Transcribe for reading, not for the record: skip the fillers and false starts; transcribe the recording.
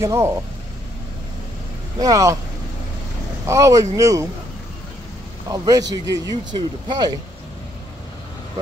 Off. Now, I always knew I'll eventually get YouTube to pay.